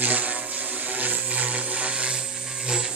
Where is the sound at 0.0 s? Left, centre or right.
Right.